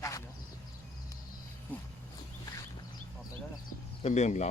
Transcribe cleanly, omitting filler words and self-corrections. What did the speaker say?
Sabi yung.